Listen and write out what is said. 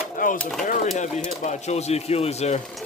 That was a very heavy hit by Chosie Achilles there.